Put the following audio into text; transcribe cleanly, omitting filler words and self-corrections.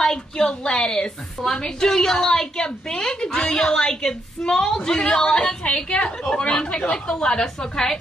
Like your lettuce? Let me show you how Do you like it big? Do you like it small? Do you like We're going to take it. We're going to take the lettuce, okay?